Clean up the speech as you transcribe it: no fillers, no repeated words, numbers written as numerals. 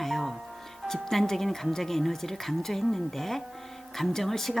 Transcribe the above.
집단적인 감정의 에너지를 강조했는데 감정을 시각